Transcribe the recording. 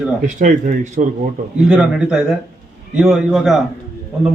ಎಷ್ಟಾಯ್ತು ಇಷ್ಟವರೆಗೂ ಓಟು? ಇಲ್ದಿರ ನಡೀತಾ ಇದೆ. ಇವಾಗ ಒಂದು.